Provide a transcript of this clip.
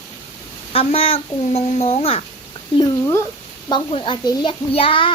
อาม่าอากงน้องๆอ่ะ หรือบางคนอาจจะเรียกย่า